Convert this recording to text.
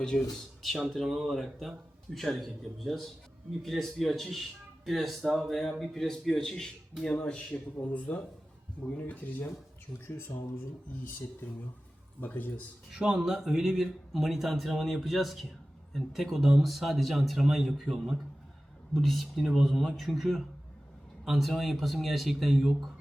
Yapacağız. İtiş antrenmanı olarak da 3 hareket yapacağız. Bir pres, bir açış, pres daha veya bir pres, bir açış, bir yana açış yapıp omuzda bugünü bitireceğim. Çünkü sağ omuzum iyi hissettirmiyor. Bakacağız. Şu anda öyle bir manita antrenmanı yapacağız ki. Yani tek odağımız sadece antrenman yapıyor olmak. Bu disiplini bozmamak. Çünkü antrenman yapasım gerçekten yok.